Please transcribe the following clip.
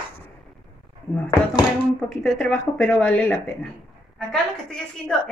Nos va a tomar un poquito de trabajo, pero vale la pena. Acá lo que estoy haciendo